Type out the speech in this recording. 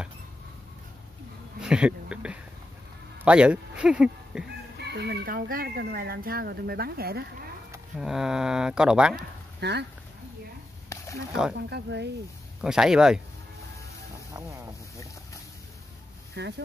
Quá dữ. Tụi mình câu cá tụi mày làm sao rồi tụi mày bắn vậy đó? À, có đồ bắn. Hả? Nó có con cá phi. Con sảy gì bơi? Hả xuống.